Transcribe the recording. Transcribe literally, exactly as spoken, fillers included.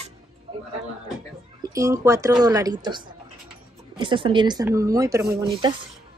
En cuatro dolaritos. Estas también están muy, pero muy bonitas.